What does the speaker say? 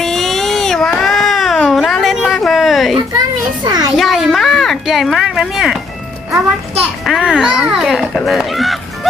นี่ว้าว น่าเล่นมากเลย แล้วก็มีสาย ใหญ่มาก ใหญ่มากนะเนี่ย เอามาแกะ ลองแกะกันเลย